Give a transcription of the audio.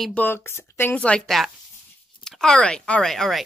Books, things like that. All right.